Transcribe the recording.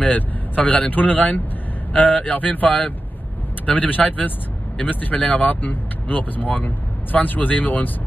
Jetzt fahren wir gerade in den Tunnel rein. Ja, auf jeden Fall, damit ihr Bescheid wisst, ihr müsst nicht mehr länger warten, nur noch bis morgen. 20 Uhr sehen wir uns.